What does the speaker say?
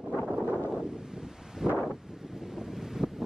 (no speech)